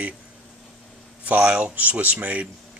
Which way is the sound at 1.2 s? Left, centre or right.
Right.